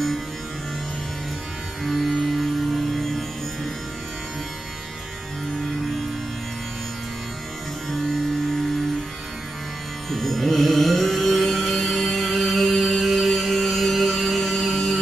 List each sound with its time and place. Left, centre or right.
1.9 s music: centre
10.1 s music: centre